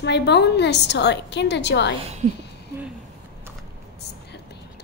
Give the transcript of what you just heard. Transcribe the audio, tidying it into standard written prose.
My bonus toy, Kinder Joy.